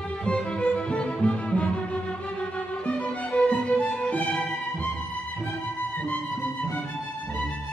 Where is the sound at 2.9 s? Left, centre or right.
Left.